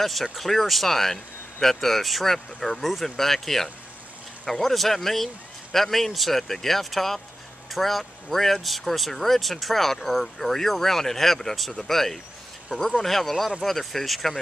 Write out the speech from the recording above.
That's a clear sign that the shrimp are moving back in. Now, what does that mean? That means that the gafftop, trout, reds, of course the reds and trout are year-round inhabitants of the bay, but we're going to have a lot of other fish